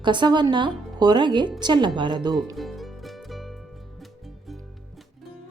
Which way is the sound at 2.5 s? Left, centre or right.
Centre.